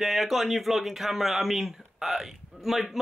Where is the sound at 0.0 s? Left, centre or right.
Centre.